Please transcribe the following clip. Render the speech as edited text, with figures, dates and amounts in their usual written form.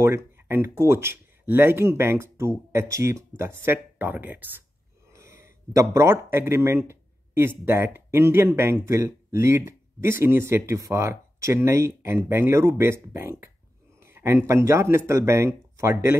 And coach lagging banks to achieve the set targets. The broad agreement is that Indian Bank will lead this initiative for Chennai and Bengaluru based bank, and Punjab National Bank for Delhi.